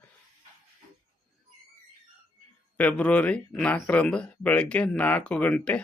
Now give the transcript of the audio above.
February 4ರಂದು ಬೆಳಗ್ಗೆ 4 ಗಂಟೆ.